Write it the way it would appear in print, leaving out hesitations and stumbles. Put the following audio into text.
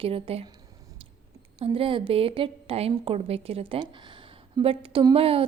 ಇರುತ್ತೆ. ಅಂದರೆ ಅದು ಬೇಯೋಕ್ಕೆ ಟೈಮ್ ಕೊಡಬೇಕಿರುತ್ತೆ. ಬಟ್ ತುಂಬ.